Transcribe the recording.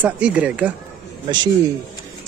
Y ماشي.